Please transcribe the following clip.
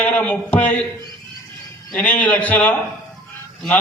దగ్గర 38 లక్షల.